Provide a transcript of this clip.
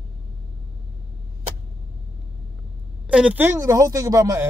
And the whole thing about my